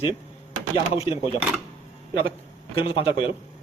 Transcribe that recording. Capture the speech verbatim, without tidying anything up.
Yanına havuç dilimi koyacağım. Biraz da kırmızı pancar koyarım.